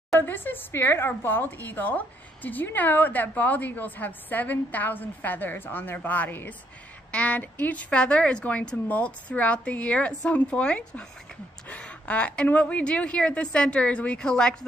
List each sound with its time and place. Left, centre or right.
0.2 s speech: left